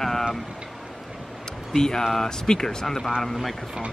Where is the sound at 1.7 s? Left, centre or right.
Left.